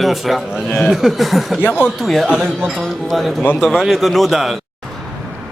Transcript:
Mateusza. Ja montuję, ale montowanie to... Montowanie to nuda.